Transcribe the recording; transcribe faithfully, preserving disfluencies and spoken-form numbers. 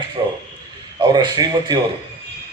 ಅವರು, ಅವರ ಶ್ರೀಮತಿಯವರು.